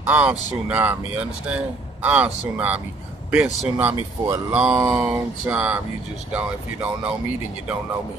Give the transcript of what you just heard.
I'm Tsunami, understand? I'm Tsunami. Been Tsunami for a long time. You just don't, if you don't know me, then you don't know me.